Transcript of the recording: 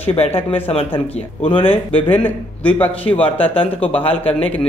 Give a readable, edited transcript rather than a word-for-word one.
बैठक में समर्थन किया। उन्होंने विभिन्न द्विपक्षीय वार्ता तंत्र को बहाल करने के।